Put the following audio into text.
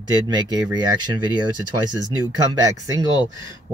Did make a reaction video to Twice's new comeback single,